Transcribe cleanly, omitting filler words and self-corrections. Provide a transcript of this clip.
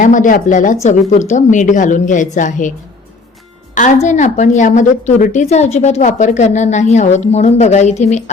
यामध्ये आपल्याला चवीपुरतं मीठ घालून घ्यायचं आहे. आज आहे ना आपण यामध्ये तुरटीचा अजिबात वापर करणार नाही आहोत, म्हणून बघा इथे मी